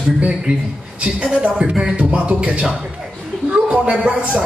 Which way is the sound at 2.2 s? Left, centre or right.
Right.